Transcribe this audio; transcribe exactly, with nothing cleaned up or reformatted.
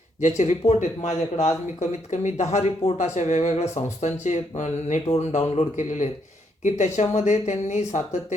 ज्याचे रिपोर्ट आहेत माझ्याकडं. आज मी कमीत कमी दहा रिपोर्ट अशा वेगवेगळ्या संस्थांचे नेटवरून डाउनलोड केलेले आहेत की त्याच्यामध्ये त्यांनी सातत्य.